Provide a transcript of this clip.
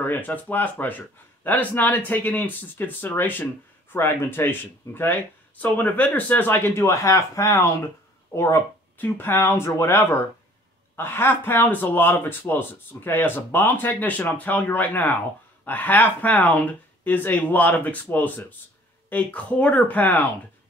Inch. That's blast pressure. That is not taking into consideration fragmentation, okay? So when a vendor says I can do a half pound or a 2 pounds or whatever, a half pound is a lot of explosives, okay? As a bomb technician, I'm telling you right now, a half pound is a lot of explosives. A quarter pound